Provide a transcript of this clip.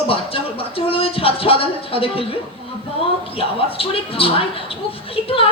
বাচ্চা হলে ওই ছাদ আছে, ছাদে খেলবে। বাবা, কি আওয়াজ করে খায়! উফ, একটু।